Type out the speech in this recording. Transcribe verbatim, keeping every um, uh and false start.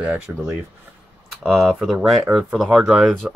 I actually believe. Uh, for the RAM, or for the hard drives,